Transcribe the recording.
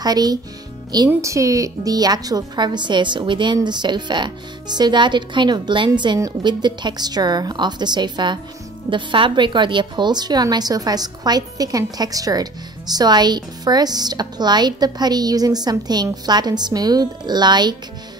Putty into the actual crevices within the sofa so that it kind of blends in with the texture of the sofa. The fabric or the upholstery on my sofa is quite thick and textured, so I first applied the putty using something flat and smooth like